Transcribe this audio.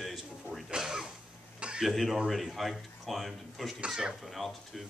Days before he died. Yet he'd already hiked, climbed, and pushed himself to an altitude.